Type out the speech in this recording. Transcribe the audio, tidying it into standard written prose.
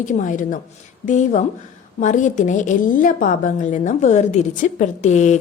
ായിരുന്നു. ദൈവം മറിയത്തിനെ എല്ലാ പാപങ്ങളിൽ നിന്നും വേർതിരിച്ച് പ്രത്യേക